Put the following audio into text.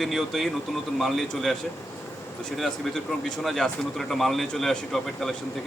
প্রতিনিয়তই নতুন নতুন মাল নিয়ে চলে আসে। তো সেটা আজকে ব্যতিক্রম কিছু না যে আজকে নতুন একটা মাল নিয়ে চলে আসি টপেট কালেকশন থেকে।